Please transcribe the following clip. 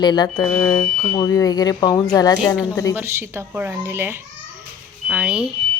तर मूवी वगैरे पाहून झाला. त्यानंतर नंबर सीताफळ आणलेले आहे आणि.